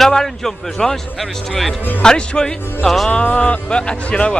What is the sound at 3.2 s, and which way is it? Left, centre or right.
A man's voice, left.